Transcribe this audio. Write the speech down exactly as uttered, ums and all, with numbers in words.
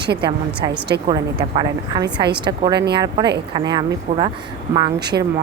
সে তেমন সাইজটাই করে নিতে পারেন। আমি সাইজটা করে নেওয়ার পরে এখানে আমি পুরা মাংসের।